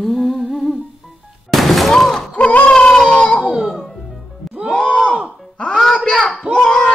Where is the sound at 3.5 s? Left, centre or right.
Centre.